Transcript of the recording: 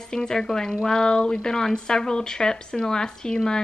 Things are going well. We've been on several trips in the last few months.